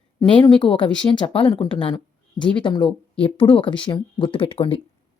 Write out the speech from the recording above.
నేను మీకు ఒక విషయం చెప్పాలనుకుంటున్నాను. జీవితంలో ఎప్పుడూ ఒక విషయం గుర్తుపెట్టుకోండి.